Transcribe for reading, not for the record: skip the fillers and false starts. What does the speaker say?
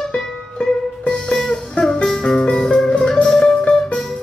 (no speech)